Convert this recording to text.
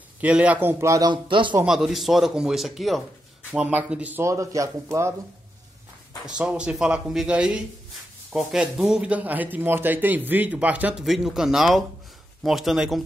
Que ele é acoplado a um transformador de solda como esse aqui, ó. Uma máquina de solda que é acoplado. É só você falar comigo aí. Qualquer dúvida, a gente mostra aí. Tem vídeo, bastante vídeo no canal, mostrando aí como